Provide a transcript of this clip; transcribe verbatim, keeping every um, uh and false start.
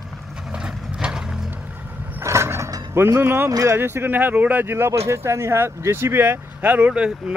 बंधूंनो, मी राजेश श्रीखंडे. हा रोड आहे जिल्हा परिषदचा आणि ह्या जे सी बी आहे. ह्या रोड.